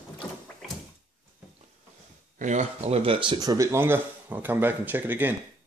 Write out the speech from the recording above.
Anyway, I'll leave that sit for a bit longer. I'll come back and check it again.